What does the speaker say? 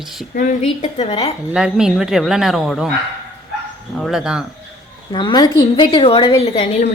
நம்ம வீட்டை தவிர. எல்லாருக்குமே இன்வெர்டர் எவ்வளோ நேரம் ஓடும்? அவ்வளோதான். நம்மளுக்கு இன்வெர்டர் ஓடவே இல்லை தண்ணியில்.